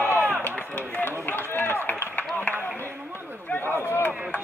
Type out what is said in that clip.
Znowu coś tam nie skoczy.